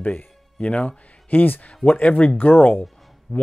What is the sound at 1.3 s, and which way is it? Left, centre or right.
Speech, left.